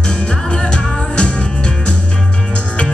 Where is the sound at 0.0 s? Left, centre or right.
Left.